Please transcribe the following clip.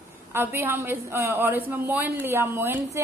अभी हम और इसमें मोइन लिया, मोइन से।